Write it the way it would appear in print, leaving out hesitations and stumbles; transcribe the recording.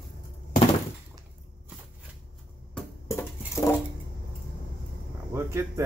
Now look at